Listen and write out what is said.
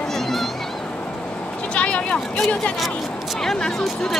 去抓悠悠，悠悠在哪里？不要拿树枝的。